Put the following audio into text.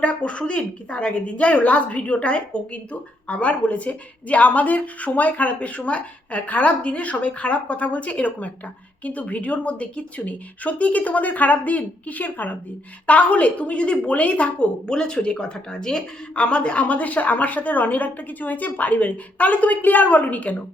পরশু দিন কি তার আগের দিন, যাই হোক লাস্ট ভিডিওটায় ও কিন্তু আবার বলেছে যে আমাদের সময় খারাপের সময়, খারাপ দিনে সবাই খারাপ কথা বলছে এরকম একটা, কিন্তু ভিডিওর মধ্যে কিচ্ছু নেই। সত্যিই কি তোমাদের খারাপ দিন? কিসের খারাপ দিন? তাহলে তুমি যদি বলেই থাকো, বলেছো যে কথাটা যে আমার সাথে রনির একটা কিছু হয়েছে পারিবারিক, তাহলে তুমি ক্লিয়ার বলোনি কেন?